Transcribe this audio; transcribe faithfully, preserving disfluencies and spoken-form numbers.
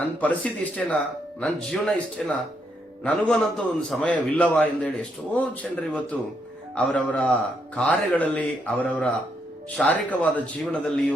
ನನ್ನ ಪರಿಸ್ಥಿತಿ ಇಷ್ಟೇನಾ, ನನ್ನ ಜೀವನ ಇಷ್ಟೇನಾ, ನನಗೂ ಅನ್ನೋಂಥ ಒಂದು ಸಮಯವಿಲ್ಲವಾ ಎಂದೇಳಿ ಎಷ್ಟೋ ಜನರು ಇವತ್ತು ಅವರವರ ಕಾರ್ಯಗಳಲ್ಲಿ, ಅವರವರ ಶಾರೀರಿಕವಾದ ಜೀವನದಲ್ಲಿಯೂ.